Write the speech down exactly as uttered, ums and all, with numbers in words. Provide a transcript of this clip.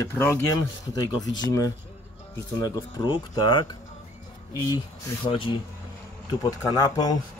Progiem, tutaj go widzimy wrzuconego w próg, tak? I wychodzi tu pod kanapą.